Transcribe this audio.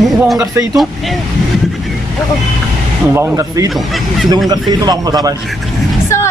Ou pa konn gad feyiton? Ou pa konn gad feyiton. Si w te konn gad feyiton, pa konn sa w ta pa di. Sa